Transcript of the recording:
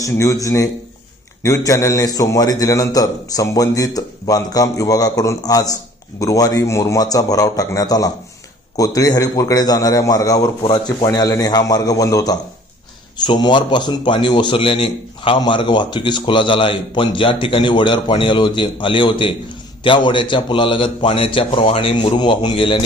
News चॅनलने सोमवारी दिल्यानंतर संबंधित बांधकाम विभागाकडून आज गुरुवारी मुरुमाचा भराव टाकण्यात आला. कोथळी हरिपूरकडे जाणाऱ्या मार्गावर पुराचे पाणी आल्याने हा मार्ग बंद होता. सोमवारपासून पाणी ओसरल्याने हा मार्ग वाहतुकीस खुला झाला आहे. पण ज्या ठिकाणी ओढ्यावर पाणी आले होते त्या ओढ्याच्या पुलालगत पाण्याच्या प्रवाहाने मुरूम वाहून गेल्याने.